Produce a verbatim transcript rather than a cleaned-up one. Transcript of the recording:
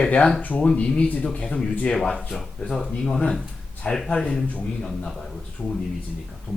대한 좋은 이미지도 계속 유지해 왔죠. 그래서 잉어는 잘 팔리는 종이였나 봐요. 그렇죠? 좋은 이미지니까. 돈.